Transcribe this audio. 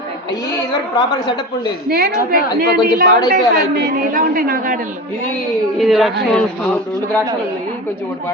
అయ్యి ఇదివరకు proper setup ఉండేది. నేను అది కొంచెం పాడైపోయి అలా నేను ఇలా ఉంటాయి నా గార్డెన్లో. ఇది ఇది లక్ష్మణ స్వామి. రెండు ద్రాక్షలు ఉన్నాయి, కొంచెం ఒకటి.